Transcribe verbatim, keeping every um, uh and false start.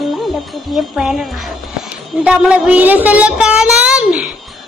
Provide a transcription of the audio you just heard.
എന്റെ പുതിയ പാനറാ. എന്നിട്ട് നമ്മളെ വീഡിയോസ് എല്ലാം കാണാം.